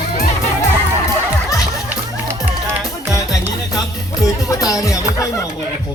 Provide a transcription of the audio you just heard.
แต่นี้นะครับคือตุ๊กตาเนี่ยไม่ค่อยเหมาะกับผม